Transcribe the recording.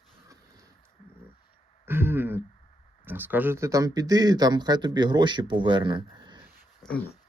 Скажете, там піди, там хай тобі гроші поверне.